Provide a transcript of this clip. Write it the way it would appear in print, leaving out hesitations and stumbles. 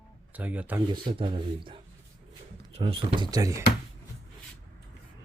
자기가 당겨 쓰다 다닙니다. 조수석 뒷자리에.